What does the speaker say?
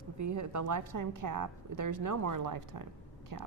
The lifetime cap, there's no more lifetime cap.